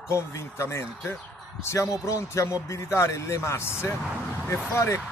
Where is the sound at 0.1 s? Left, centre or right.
Left.